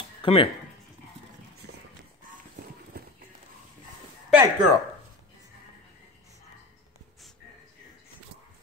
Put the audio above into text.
Come here. Bad girl.